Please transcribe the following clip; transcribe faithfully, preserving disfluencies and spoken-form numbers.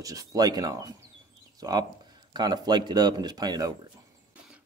It's just flaking off. So I kind of flaked it up and just painted over it.